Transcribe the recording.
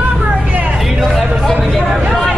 Over again. You don't ever sin again.